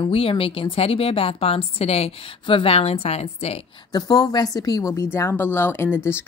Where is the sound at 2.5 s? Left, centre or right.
Left.